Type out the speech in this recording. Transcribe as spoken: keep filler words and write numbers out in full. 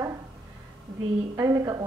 The omega